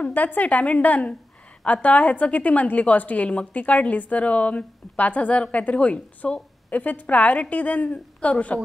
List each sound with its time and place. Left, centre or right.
0.0 s a woman's voice: left